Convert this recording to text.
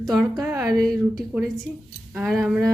তড়কা আর এই রুটি করেছি। আর আমরা।